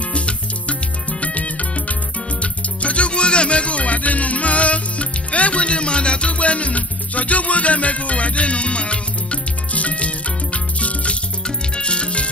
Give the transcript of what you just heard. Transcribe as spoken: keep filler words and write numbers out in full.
Sọchukwu ga-eme ka ụwa dịnụ mma o. Egwu ndị mmadụ atụgbu enu m. Sọchukwu ga-eme ka ụwa dịnụ mma o.